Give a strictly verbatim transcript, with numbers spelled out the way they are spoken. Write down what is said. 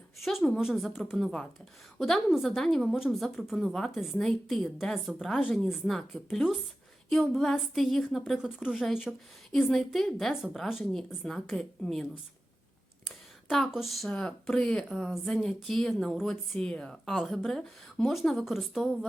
Що ж ми можемо запропонувати? У даному завданні ми можемо запропонувати знайти, де зображені знаки плюс, і обвести їх, наприклад, в кружечок, і знайти, де зображені знаки мінус. Також при занятті на уроці алгебри можна використовувати